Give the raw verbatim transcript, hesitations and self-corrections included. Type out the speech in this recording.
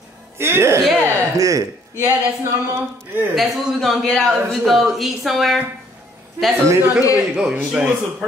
Yeah. Yeah. Yeah. Yeah, that's normal. Yeah. That's what we're gonna get out if we go eat somewhere. That's what we're gonna I mean, it depends where get. you go. You know what I'm saying? She was a